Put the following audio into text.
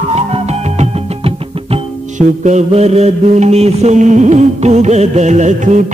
శుకవరదుని సొంపుగదలచుట.